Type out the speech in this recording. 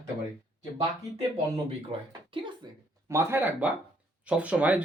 পারে যে বাকিতে পণ্য বিক্রয়, ঠিক আছে? মাথায় রাখবা সবসময়।